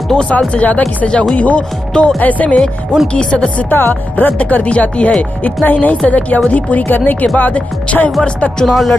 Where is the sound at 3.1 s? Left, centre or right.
Left.